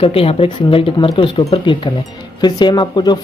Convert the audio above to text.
करके यहाँ पर एक single tick mark है उसके ऊपर क्लिक करना है। फिर सेम आपको जो